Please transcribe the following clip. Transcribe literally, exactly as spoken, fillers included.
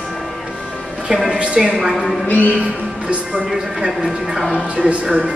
I can't understand why he would leave the splendors of heaven to come to this earth.